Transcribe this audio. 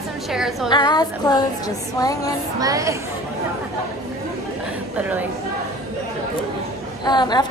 Some chairs. Eyes closed, just swinging. Literally. After.